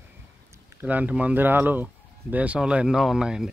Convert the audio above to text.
ఇలాంటి మందిరాలు దేశంలో ఎన్నో ఉన్నాయండి.